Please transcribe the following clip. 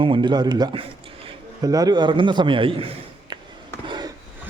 മുന്നിലാരുമില്ല, എല്ലാവരും ഇറങ്ങുന്ന സമയമായി.